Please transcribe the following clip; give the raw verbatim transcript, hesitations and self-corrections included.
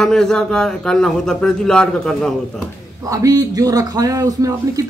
हमेशा का करना होता है, प्रति लाट का करना होता है। तो अभी जो रखाया है उसमें आपने कितना?